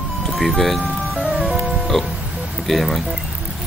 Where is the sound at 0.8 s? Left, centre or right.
Centre.